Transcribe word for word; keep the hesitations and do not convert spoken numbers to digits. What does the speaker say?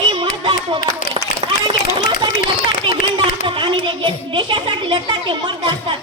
मर्द होत असते, कारण जे धर्मासाठी लढतात ते झेंडा असतात आणि जे जे देशासाठी लढतात ते मर्द असतात.